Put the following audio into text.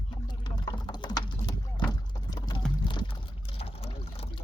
한 마리가.